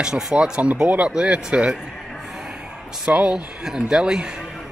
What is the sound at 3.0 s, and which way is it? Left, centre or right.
Speech, centre.